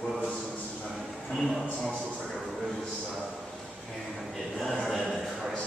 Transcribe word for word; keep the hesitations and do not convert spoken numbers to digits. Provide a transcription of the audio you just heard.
Love this one. It almost looks like a religious uh, painting. It does, doesn't it? Christ.